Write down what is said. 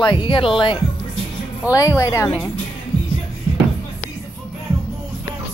Like, you gotta lay way down there.